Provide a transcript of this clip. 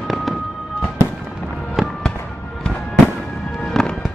(no speech)